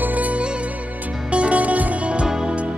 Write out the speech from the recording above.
(no speech)